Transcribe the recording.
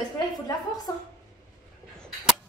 Parce que là, il faut de la force, hein.